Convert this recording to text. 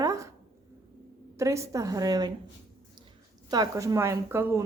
300 гривень. Також маємо кавун.